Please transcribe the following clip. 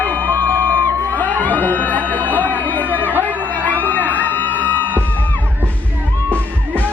เฮ้ย เฮ้ย มึงอะไรมึงเนี่ย